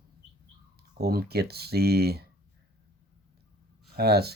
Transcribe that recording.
กลม 74 5